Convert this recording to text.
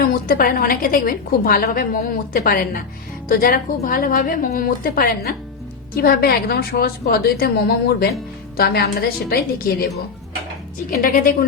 মুড়তে পারেন, অনেকে দেখবেন খুব ভালোভাবে মোমো মুড়তে পারেন না। তো যারা খুব ভালোভাবে মোমো মুড়তে পারেন না, কিভাবে একদম সহজ পদ্ধতিতে মোমো মুড়বেন, তো আমি আপনাদের সেটাই দেখিয়ে দেব। চিকেনটাকে দেখুন।